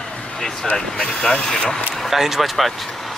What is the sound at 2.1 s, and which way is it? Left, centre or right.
Speech, centre.